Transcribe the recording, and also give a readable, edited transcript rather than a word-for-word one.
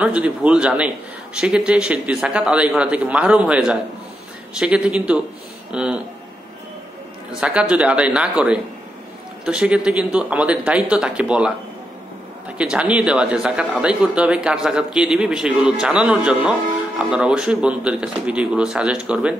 যদি ভুল জানে, সেক্ষেত্রে সে যদি যাকাত আদায় করা থেকে মাহরুম হয়ে যায়, সেক্ষেত্রে কিন্তু যাকাত যদি আদায় না করে, তো সেক্ষেত্রে কিন্তু আমাদের দায়িত্ব তাকে বলা, তাকে জানিয়ে দেওয়া যে যাকাত আদায় করতে হবে, কার যাকাত কে দিবে, বিষয়গুলো জানানোর জন্য আপনারা অবশ্যই বন্ধুদের কাছে ভিডিওগুলো সাজেস্ট করবেন।